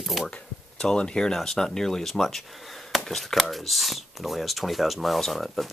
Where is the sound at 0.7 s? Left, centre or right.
Centre.